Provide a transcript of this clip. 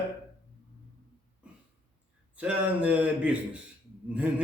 Це не бізнес. Не.